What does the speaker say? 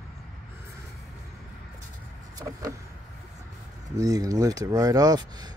Then you can lift it right off.